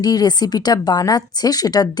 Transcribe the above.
রেসিপিটা বানাচ্ছে সেটা।